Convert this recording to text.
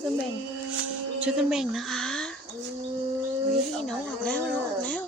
กันแบ่ง ช่วยกันแบ่งนะคะ เฮ้ยน้องออกแล้วน้องออกแล้ว